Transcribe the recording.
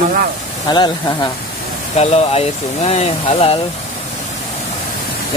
Halal. Halal. Kalau air sungai halal.